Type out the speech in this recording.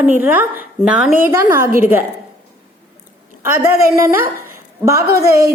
பண்ணிடுறா, நானே தான் ஆகிடுக. அதாவது என்னன்னா பாகவத.